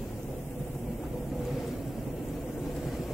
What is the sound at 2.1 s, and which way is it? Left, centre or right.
Vehicle, left.